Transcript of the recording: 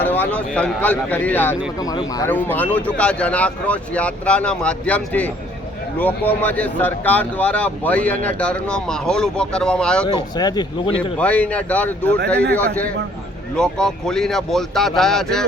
લડવાનો સંકલ્પ કરી રહ્યા છે. ત્યારે હું માનું છું કે આ જનાક્રોશ યાત્રાના માધ્યમથી લોકોમાં જે સરકાર દ્વારા ભય અને ડરનો માહોલ ઊભો કરવામાં આવ્યો હતો, એ ભય અને ડર દૂર થઈ રહ્યો છે. લોકો ખુલીને બોલતા થયા છે.